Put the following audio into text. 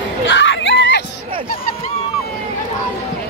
Kardeş!